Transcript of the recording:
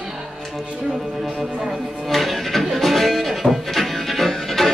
(no speech)